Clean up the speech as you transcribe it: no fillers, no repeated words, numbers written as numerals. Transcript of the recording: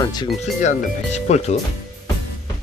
지금 쓰지 않는 110V.